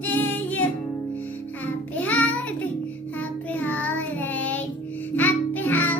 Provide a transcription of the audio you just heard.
To you. Happy holiday, happy holiday, happy holiday.